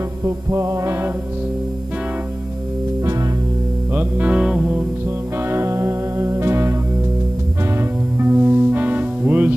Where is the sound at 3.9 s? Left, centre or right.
Right.